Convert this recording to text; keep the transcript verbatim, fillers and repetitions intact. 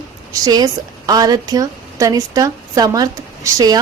Shreyas, Aradhya, Tanishta, Samarth, Shreya.